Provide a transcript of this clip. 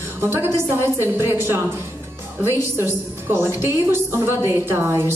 Un tagad es aicinu priekšā visus kolektīvus un vadītājus.